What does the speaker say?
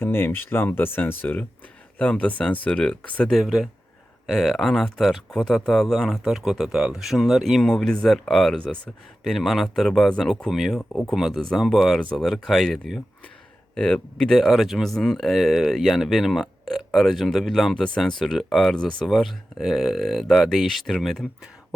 Neymiş? Lambda sensörü. Lambda sensörü kısa devre. Anahtar kod hatalı, anahtar kod hatalı. Şunlar immobilizer arızası. Benim anahtarı bazen okumuyor. Okumadığı zaman bu arızaları kaydediyor. Bir de aracımızın yani benim aracımda bir lambda sensörü arızası var. Daha değiştirmedim.